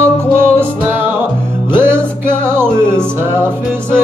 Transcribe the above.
Close now. This girl is half his.